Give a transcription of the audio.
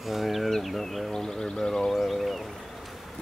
Oh yeah, I didn't dump that one, but they're about all out of that one.